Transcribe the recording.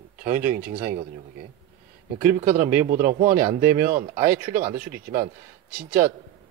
전형적인 증상이거든요, 그게. 그래픽카드랑 메인보드랑 호환이 안 되면 아예 출력 안 될 수도 있지만 진짜.